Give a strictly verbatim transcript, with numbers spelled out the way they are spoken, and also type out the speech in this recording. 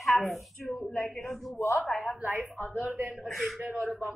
Have to like you know do work. I have life other than a Tinder or a Bumble.